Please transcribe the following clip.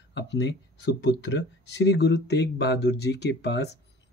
अपने सुपुत्र श्री गुरु तेग बहादुर जी के पास।